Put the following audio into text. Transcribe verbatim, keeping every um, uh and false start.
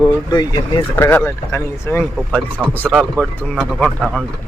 Road ఇవన్నీ జరగాలంటే కనీసం ఇంకో పది సంవత్సరాలు పడుతుంది అనుకుంటా ఉంటాను.